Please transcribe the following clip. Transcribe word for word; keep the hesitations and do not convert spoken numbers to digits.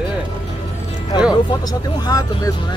É, o meu falta só ter um rato mesmo, né?